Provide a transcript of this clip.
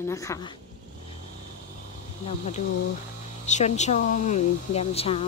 นะคะ เรามาดู ชวนชมยามเช้า